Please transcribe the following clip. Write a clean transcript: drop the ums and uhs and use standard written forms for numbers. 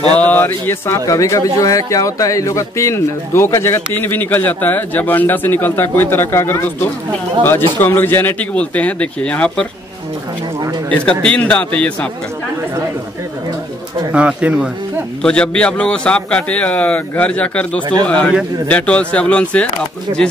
और ये सांप कभी कभी जो है क्या होता है, ये लोग का 3, 2 का जगह 3 भी निकल जाता है जब अंडा से निकलता है कोई तरह का। अगर दोस्तों जिसको हम लोग जेनेटिक बोलते हैं, देखिए यहाँ पर इसका 3 दांत है ये सांप का। हाँ 3 गो है। तो जब भी आप लोगों को सांप काटे घर जाकर दोस्तों डेटॉल सेवलॉन से आप जिस।